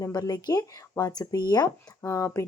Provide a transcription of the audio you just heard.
നമ്പറിലേക്ക് വാട്സപ്പ് ചെയ്യുക. പിന്നെ.